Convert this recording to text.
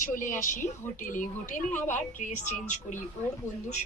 চলে আসি হোটেলে। হোটেলে আবার ড্রেস চেঞ্জ করি। ওর বন্ধুর।